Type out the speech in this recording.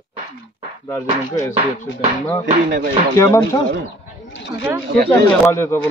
दार्जिलिङको HDFC ब्याङ्कमा। क्या नाम छ? उहाँले।